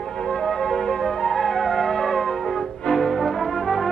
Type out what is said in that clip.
(no speech)